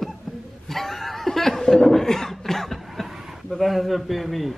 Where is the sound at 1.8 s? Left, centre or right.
Centre.